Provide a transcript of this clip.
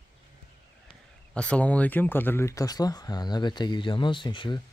Assalomu alaykum, qadrli yurtdoshlar. Navbatdagi videomiz shu.